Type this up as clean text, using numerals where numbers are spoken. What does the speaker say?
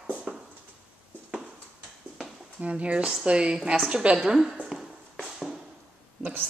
And here's the master bedroom. Looks